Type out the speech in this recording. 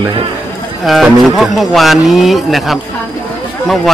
เฉพาะเมื่อวานนี้นะครับ เมื่อว